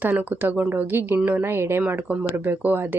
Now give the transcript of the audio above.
ದೇವಸ್ಥಾನಕ್ಕೂ ತಗೊಂಡೋಗಿ ಗಿಣ್ಣುನ ಎಡೆ ಮಾಡ್ಕೊಂಬರ್ಬೇಕು. ಅದೇ.